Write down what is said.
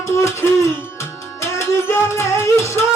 মুখী এক জলে।